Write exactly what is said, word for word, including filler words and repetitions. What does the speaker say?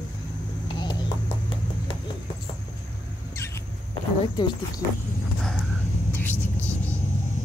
Hey, look, there's the kitty. There's the kitty.